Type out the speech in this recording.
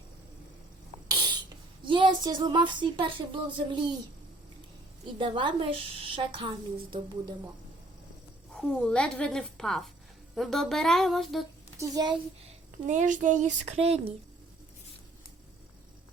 Yes, я зламав свій перший блок землі. І давай ми ще камінь здобудемо. Ху, ледве не впав. Ну, добираємось до тієї нижньої скрині.